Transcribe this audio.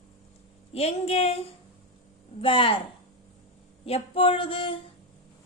எங்கே? வேர். எப்பொழுது?